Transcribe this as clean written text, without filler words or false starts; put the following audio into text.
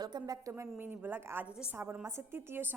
Welcome back to my mini blog. আজ হচ্ছে শ্রাবণ মাসের তৃতীয়।